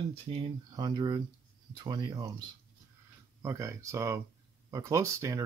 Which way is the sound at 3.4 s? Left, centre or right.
Centre.